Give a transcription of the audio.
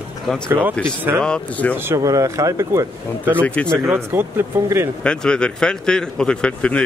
Ganz gratis. Gratis, hä? Gratis, ja. Das ist aber kein gut. Und da lupft mir gerade das Kotelett vom Grill. Entweder gefällt dir oder gefällt dir nicht.